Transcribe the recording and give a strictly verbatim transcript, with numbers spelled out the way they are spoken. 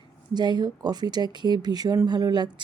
যাই হোক, কফিটা খেয়ে ভীষণ ভালো লাগছে।